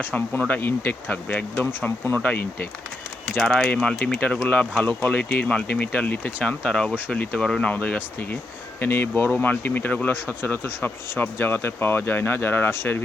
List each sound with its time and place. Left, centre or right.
0.0 s speech: left
3.3 s speech: centre
7.6 s speech: centre